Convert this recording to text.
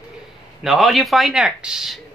Now, how do you find x?